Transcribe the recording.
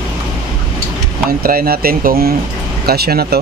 Ngayon try natin kung kasya na to.